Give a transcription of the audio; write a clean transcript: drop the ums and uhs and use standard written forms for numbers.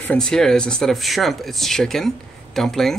Difference here is instead of shrimp, it's chicken, dumplings.